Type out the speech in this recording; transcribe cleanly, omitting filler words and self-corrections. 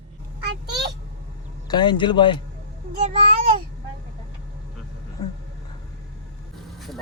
काय angel, bye.